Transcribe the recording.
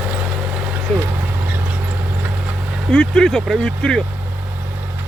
Şu. Üyüttürüyor toprağı, üyüttürüyor.